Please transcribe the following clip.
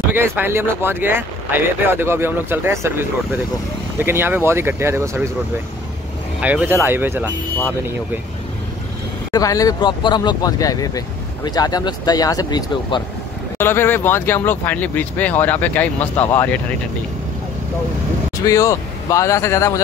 तो फाइनली हम लोग पहुंच गए हैं हाईवे पे और देखो अभी हम लोग चलते हैं सर्विस रोड पे। देखो लेकिन यहाँ पे बहुत ही गड्ढे हैं, देखो सर्विस रोड पे। हाईवे पे चला, हाईवे चला, वहाँ पे नहीं हो गए। तो फाइनली भी प्रॉपर हम लोग पहुँच गए हाईवे पे। अभी चाहते हैं हम लोग सीधा यहाँ से ब्रिज पे ऊपर। चलो फिर भाई पहुँच गए हम लोग फाइनली ब्रिज पे और यहाँ पे क्या ही मस्त हवा आ रही है ठंडी ठंडी। कुछ भी हो बाजार से ज़्यादा मुझे।